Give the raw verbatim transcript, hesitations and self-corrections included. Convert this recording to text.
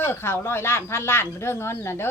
อข่าวร้อยล้านพันล้านเด้อเงินน่ะเด้อ.